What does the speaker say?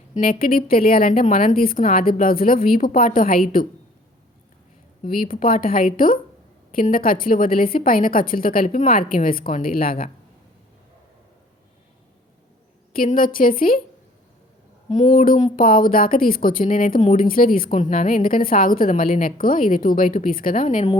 Neck deep తెలియాలంటే మనం తీసుకున్న ఆది బ్లౌజ్లో వీపు పార్ట్ హైటు కింద ఖర్చులు వదిలేసి పైన ఖర్చులతో కలిపి మార్కింగ్ వేసుకోండి ఇలాగా. కింద వచ్చేసి 3.25 దాకా తీసుకోవచ్చు. నేనైతే 3 ఇంచులే తీసుకుంటున్నాను, ఎందుకంటే సాగుతుంది మళ్ళీ నెక్. ఇది 2x2 piece కదా. నేను